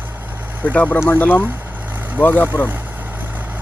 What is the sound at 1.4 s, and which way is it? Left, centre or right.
Vehicle, right.